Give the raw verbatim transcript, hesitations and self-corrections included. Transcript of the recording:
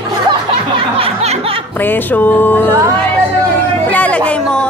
Pressure. Ilalagay mo.